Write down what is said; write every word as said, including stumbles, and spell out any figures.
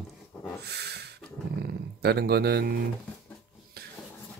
음, 다른 거는